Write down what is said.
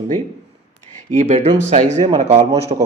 ఈ బెడ్రూమ్ సైజే మనకు ఆల్మోస్ట్ ఒక